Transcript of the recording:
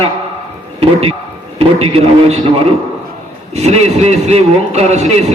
పోటీకి రావాల్సిన వారు శ్రీ శ్రీ శ్రీ ఓంకార శ్రీ.